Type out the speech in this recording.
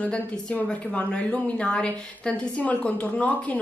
Tantissimo perché vanno a illuminare tantissimo il contorno occhi.